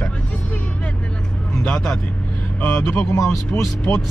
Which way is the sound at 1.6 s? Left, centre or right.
Centre.